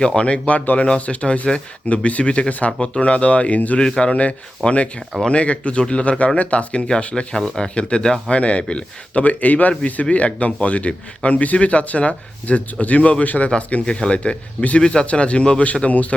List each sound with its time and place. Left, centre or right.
0.2 s speech: left
2.7 s speech: left
3.0 s speech: left
3.8 s speech: left
13.8 s speech: left